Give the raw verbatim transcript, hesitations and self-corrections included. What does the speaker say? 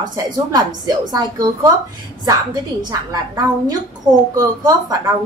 Sẽ giúp làm dẻo dai cơ khớp, giảm cái tình trạng là đau nhức, khô cơ khớp và đau.